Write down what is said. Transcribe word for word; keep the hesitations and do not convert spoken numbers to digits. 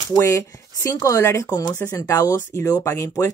fue cinco dólares con once centavos y luego pagué impuestos.